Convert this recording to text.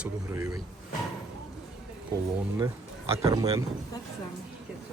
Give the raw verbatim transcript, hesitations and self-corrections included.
Гривень. Полонне. А Кармен? Так само.